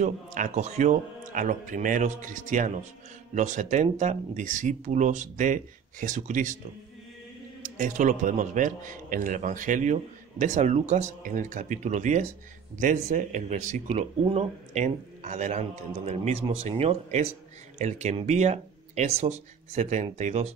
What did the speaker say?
Acogió a los primeros cristianos, los 70 discípulos de Jesucristo. Esto lo podemos ver en el Evangelio de San Lucas en el capítulo 10, desde el versículo 1 en adelante, en donde el mismo Señor es el que envía esos 72.